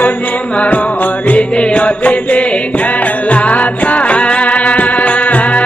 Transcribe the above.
मारो रिदियो सीधी घर लाता।